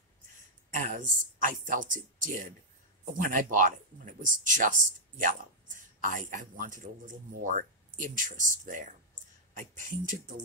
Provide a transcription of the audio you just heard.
as I felt it did when I bought it, when it was just yellow. I wanted a little more interest there. I painted the